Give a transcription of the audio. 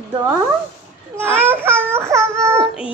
একদম। খাবো খাবো।